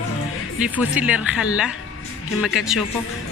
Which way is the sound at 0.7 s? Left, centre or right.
Centre.